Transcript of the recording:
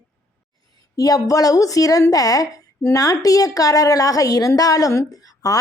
எவ்வளவு சிறந்த நாட்டியக்காரர்களாக இருந்தாலும்.